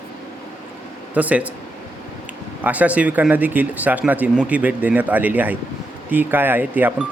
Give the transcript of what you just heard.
तसेच आशा सेविकांना देखील शासनाची मोठी भेट देण्यात आलेली आहे. ती काय आहे ते आपण.